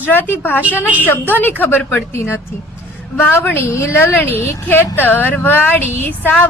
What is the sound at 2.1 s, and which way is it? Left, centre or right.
Speech, left.